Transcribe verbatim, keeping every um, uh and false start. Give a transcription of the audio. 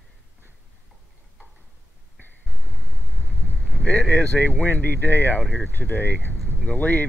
It is a windy day out here today. The leaves